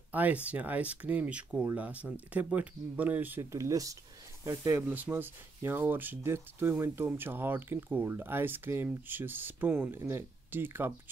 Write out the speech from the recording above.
آیِس یا آیِس کرٛیٖم، یہِ چھُ کولڈ آسان۔ یِتھَے پٲٹھۍ بَنٲیِو سا تُہۍ لِسٹ یا ٹیبلَس منٛز یا اورٕ چھِ دِتھ، تُہۍ ؤنۍ تو یِم چھا ہاٹ کِنہٕ کولڈ۔ آیِس کرٛیٖم چھِ، spoon in a tea cup.